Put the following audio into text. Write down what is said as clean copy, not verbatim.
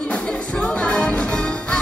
In a true life.